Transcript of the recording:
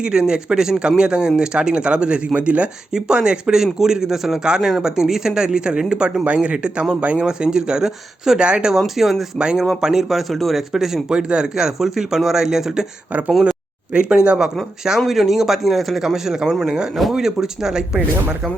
கிட்ட இருந்த எக்ஸ்பெக்டேஷன் கம்மியாக தாங்க இந்த ஸ்டார்டிங்கில் தளபதி ரசிக்கு மத்தியில். இப்போ அந்த எக்ஸ்பெக்டேஷன் கூடி இருக்குதுன்னு சொல்லலாம். காரணம் என்ன பார்த்தீங்கன்னா, ரீசெண்டாக ரிலீஸ் ஆன ரெண்டு பாட்டும் பயங்கர ஹிட், தமன் பயங்கரமாக செஞ்சிருக்காரு. ஸோ டேரக்டர் வம்சியும் வந்து பயங்கரமாக பண்ணியிருப்பாருன்னு சொல்லிட்டு ஒரு எக்ஸ்பெக்டேஷன் போயிட்டு தான் இருக்குது. அதை ஃபுல்ஃபில் பண்ணுவாரா இல்லையான்னு சொல்லிட்டு வர பொங்கல் வெயிட் பண்ணி தான் பார்க்கணும். ஷாம் வீடியோ நீங்கள் பார்த்தீங்கன்னா சொல்லி கமெண்ட்ஸில் கமெண்ட் பண்ணுங்கள். நம்ம வீடியோ பிடிச்சிருந்தா லைக் பண்ணிவிடுங்க. மறக்காம.